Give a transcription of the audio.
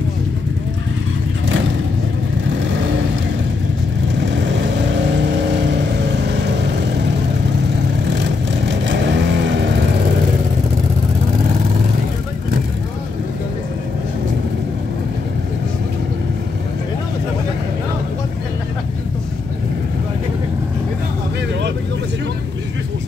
(no speech)